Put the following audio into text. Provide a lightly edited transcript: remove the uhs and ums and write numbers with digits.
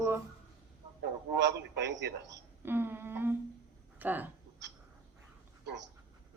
เออ กูว่ามันสิไปจังซี่ล่ะ จ้ะ อืม